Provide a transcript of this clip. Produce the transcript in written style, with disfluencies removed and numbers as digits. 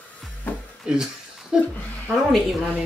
I don't want to eat mayonnaise.